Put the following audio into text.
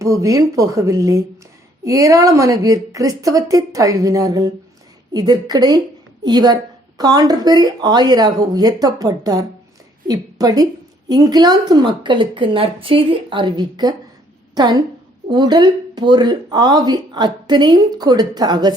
வீண் போகவில்லை. ஏராளமான பேர் கிறிஸ்தவத்தை தழுவினார்கள். இதற்கிடையில் இவர் காண்டர்பெரி ஆயராக உயர்த்தப்பட்டார். இப்படி இங்கிலாந்து மக்களுக்கு நற்செய்தி அறிவிக்க தன் உடல், பொருள், ஆவி அத்தனையும் கொடுத்த.